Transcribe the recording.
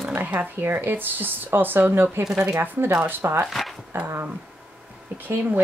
And I have here, it's just also notepaper that I got from the dollar spot. It came